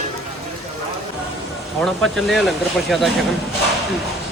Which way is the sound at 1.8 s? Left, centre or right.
Centre.